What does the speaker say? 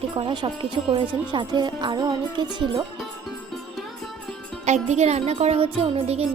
করা সব কিছু করেছেন, সাথে আরও অনেকে ছিল। একদিকে রান্না করা হচ্ছে, অন্যদিকে।